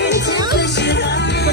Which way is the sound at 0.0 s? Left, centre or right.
Left.